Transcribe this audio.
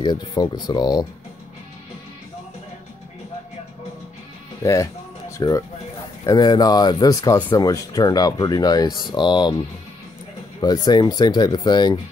Get to focus at all. Yeah, screw it. And then this custom, which turned out pretty nice. But same type of thing.